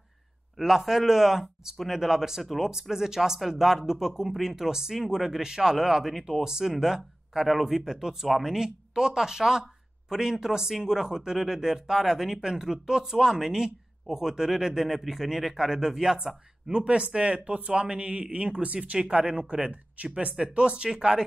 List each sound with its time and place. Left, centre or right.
0.6 s speech: centre; by 20.3 s right
20.3 s speech: right